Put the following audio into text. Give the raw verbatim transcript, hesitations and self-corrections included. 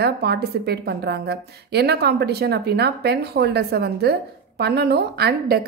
Participate பண்ணுறாங்க. என்ன competition அப்படின்னா பென் ஹோல்டர்ஸை வந்து பண்ணணும் அண்ட் டெக்கரேட்.